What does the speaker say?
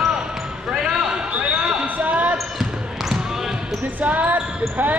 Straight up, straight up. Look inside. Look inside. Good pass.